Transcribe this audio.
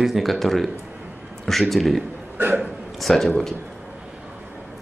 Которые жители Сатьялоки.